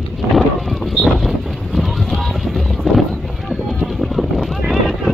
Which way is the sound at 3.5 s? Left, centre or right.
Centre.